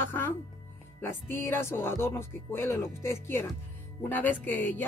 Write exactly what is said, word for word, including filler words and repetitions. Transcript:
Las tiras o adornos que cuelguen, lo que ustedes quieran. Una vez que ya